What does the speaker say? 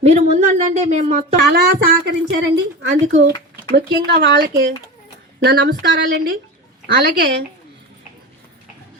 మీరు ముందు ఉండండి, మేము మొత్తం చాలా సహకరించారండి. అందుకు ముఖ్యంగా వాళ్ళకి నా నమస్కారాలండి. అలాగే.